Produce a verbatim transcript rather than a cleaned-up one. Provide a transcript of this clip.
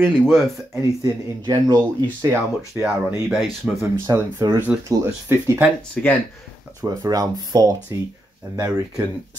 Really worth anything in general. You see how much they are on eBay, some of them selling for as little as fifty pence. Again, that's worth around forty American